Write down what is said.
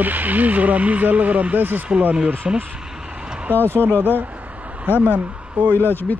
100 gram 150 gram Decis kullanıyorsunuz. Daha sonra da hemen o ilaç.